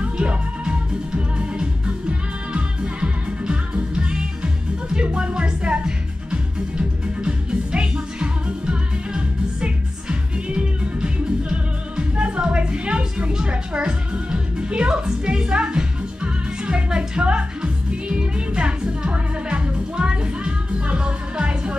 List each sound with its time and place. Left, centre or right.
0.0 s music: right